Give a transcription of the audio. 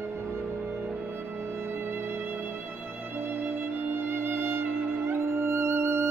(no speech)